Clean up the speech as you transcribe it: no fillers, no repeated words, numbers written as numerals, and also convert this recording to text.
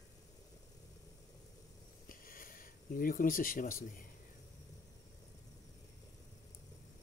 入力ミスしてますね。